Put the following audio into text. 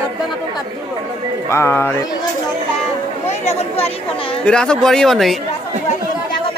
Are. Éra sok buari nai.